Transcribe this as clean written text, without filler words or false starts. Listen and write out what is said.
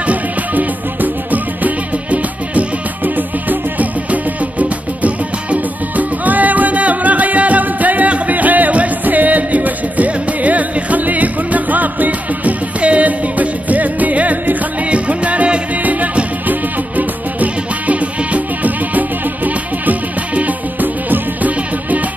وأنا مرا غيارة وانت يا قبيحة، واش تسألني واش تسألني اللي خلي كنا خاطين، تسألني واش تسألني اللي خلي كنا راقدين.